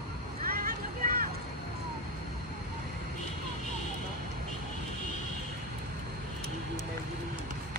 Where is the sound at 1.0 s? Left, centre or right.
Right.